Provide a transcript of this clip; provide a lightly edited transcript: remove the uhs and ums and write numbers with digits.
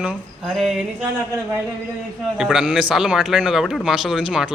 అరే ఎన్నిసార్లు అక్కడ బయట వీడియో చేసినావు? ఇప్పుడు అన్నిసార్లు మాట్లాడినావు కాబట్టి ఇప్పుడు మాస్టర్ గురించి.